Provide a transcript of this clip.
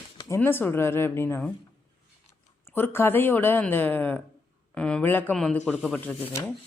என்ன சொல்கிறாரு அப்படின்னா, ஒரு கதையோட அந்த விளக்கம் வந்து கொடுக்கப்பட்டிருக்குது.